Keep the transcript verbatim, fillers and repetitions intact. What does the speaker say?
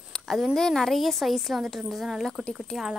அது வந்து நிறைய சைஸில் வந்துட்டு இருந்தது, நல்லா குட்டி குட்டி அழகாக.